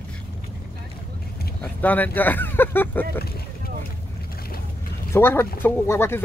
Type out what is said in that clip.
That's done it, guys. So what is